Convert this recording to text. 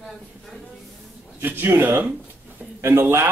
Jejunum. And the last